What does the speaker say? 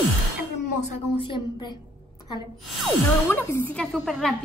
Hermosa como siempre. Lo bueno es que se seca súper rápido.